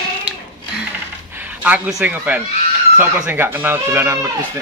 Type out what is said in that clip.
Aku sing ngefan. Sopo sing gak kenal dolanan wedhus?